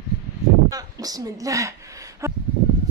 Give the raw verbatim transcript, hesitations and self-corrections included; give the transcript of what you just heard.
بسم الله.